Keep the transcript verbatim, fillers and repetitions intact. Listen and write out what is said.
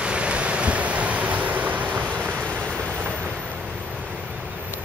(no speech)